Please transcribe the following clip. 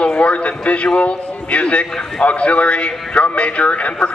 Awards in visual, music, auxiliary, drum major, and percussion.